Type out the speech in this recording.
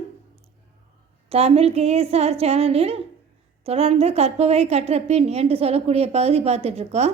Tamil KSR சேனலில் தொடர்ந்து கற்பவை கற்றபின் என்று சொல்லக்கூடிய பகுதி பார்த்துட்ருக்கோம்.